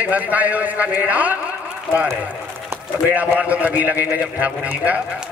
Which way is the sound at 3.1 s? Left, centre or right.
Right.